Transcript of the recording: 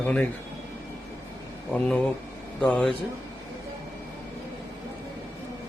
অনেক অন্নভোগ দেওয়া হয়েছে।